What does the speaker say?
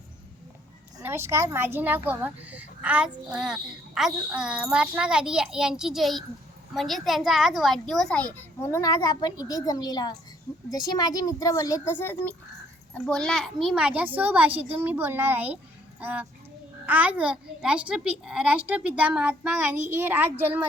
नमस्कार, माझे नाव कोमल. आज महात्मा गांधी यांची म्हणजे त्यांचा आज वाढदिवस आहे, म्हणून आज आपण इथे जमलेलो आहोत. जसे माझे मित्र बोलले तसंच मी बोलणार. मी माझ्या स्वभाषेतून मी बोलणार आहे. आज राष्ट्रपिता महात्मा गांधी हे आज जन्म.